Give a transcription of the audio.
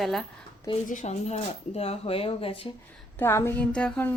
বেলা তো এই যে সন্ধ্যা দেওয়া হয়েও গেছে, তো আমি কিন্তু এখন।